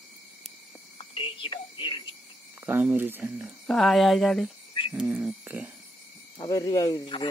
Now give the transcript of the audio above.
କାମରି ଝଣ୍ଡା। काय आय जाड़े। ओके। अबे रिवाइव।